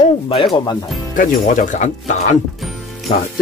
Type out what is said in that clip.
都唔係一個問題。跟住我就揀蛋嗱。